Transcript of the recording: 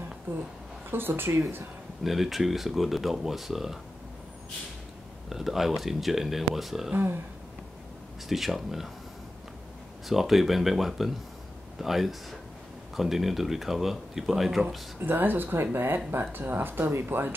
Close to 3 weeks. Nearly 3 weeks ago, the dog was, the eye was injured and then was stitched up. Yeah. So after you went back, what happened? The eyes continued to recover. You put eye drops. The eyes was quite bad, but after we put eye